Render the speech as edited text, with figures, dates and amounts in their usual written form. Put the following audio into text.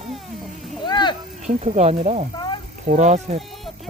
핑크가 아니라 보라색.